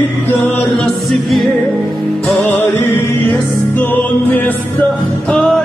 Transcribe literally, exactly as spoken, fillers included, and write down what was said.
До рассвет, а есть то место.